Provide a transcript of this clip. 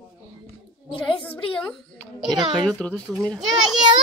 Mira, esos brillan, ¿no? Mira, acá hay otro de estos, mira.